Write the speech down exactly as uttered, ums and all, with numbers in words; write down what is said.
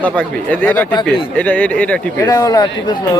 পাকড়ি, এই যে এটা টিপিএস, এটা এটা- এটা টিপিএস। এটা হলো টিপিএস।